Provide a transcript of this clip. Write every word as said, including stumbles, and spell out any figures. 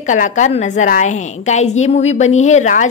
कलाकार नजर आए हैं। गाइस ये मूवी बनी है राज।